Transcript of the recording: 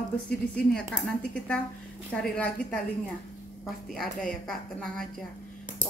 Besi di sini ya kak. Nanti kita cari lagi talinya, pasti ada ya kak, tenang aja.